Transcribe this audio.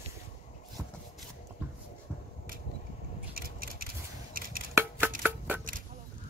(no speech)